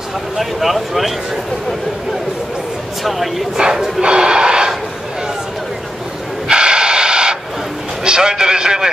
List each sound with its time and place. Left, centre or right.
0.4 s speech: centre
3.0 s a man's voice: centre
4.0 s a sound: right
6.5 s vehicle: right
8.0 s a man's voice: centre